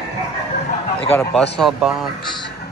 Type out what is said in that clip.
They got a Buzzsaw box.